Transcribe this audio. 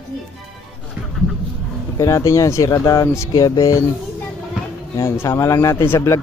Ipin natin yan, si Radam, si Kuya Ben. Yan, sama lang natin sa vlog.